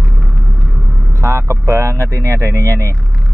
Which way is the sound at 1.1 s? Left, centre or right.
Right.